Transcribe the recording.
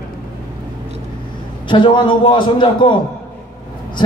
최종환 후보와 손잡고.